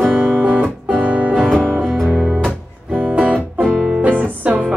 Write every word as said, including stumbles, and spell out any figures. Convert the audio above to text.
This is so fun.